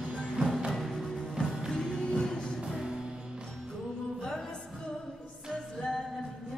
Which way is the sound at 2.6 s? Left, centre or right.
Centre.